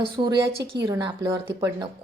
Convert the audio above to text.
सूर्याची किरण आपल्यावरती पडणं.